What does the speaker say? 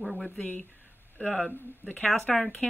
Were with the cast iron.